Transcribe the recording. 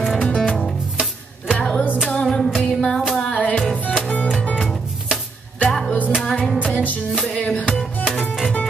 That was gonna be my wife. That was my intention, babe.